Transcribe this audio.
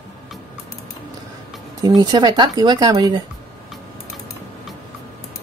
Thì mình sẽ phải tắt cái webcam này đi này.